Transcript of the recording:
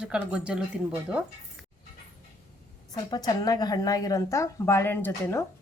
ಕಾಳು ಗೊಜ್ಜಲ್ಲೂ ತಿನ್ಬೋದು. ಸ್ವಲ್ಪ ಚೆನ್ನಾಗಿ ಹಣ್ಣಾಗಿರೋಂಥ ಬಾಳೆಹಣ್ಣು ಜೊತೆನೂ.